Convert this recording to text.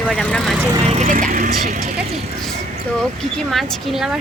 এবার আমরা মাছের মার্কেটে যাচ্ছি, ঠিক আছে? তো কী কী মাছ কিনলাম আর।